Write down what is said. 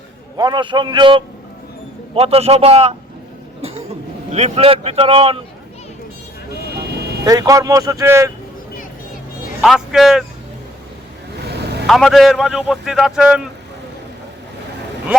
গণসংযোগ, পথসভা, লিফলেট বিতরণ এই কর্মসূচির আজকে আমাদের মাঝে উপস্থিত আছেন।